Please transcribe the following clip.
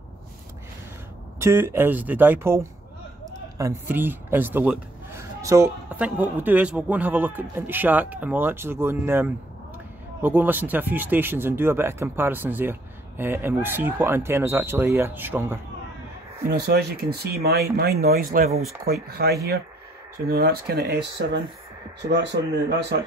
2 is the dipole, and 3 is the loop. So I think what we'll do is we'll go and have a look at the shack, and we'll actually go and listen to a few stations and do a bit of comparisons there, and we'll see what antenna is actually stronger. You know, so as you can see, my noise level is quite high here. So you know, that's kind of S7. So that's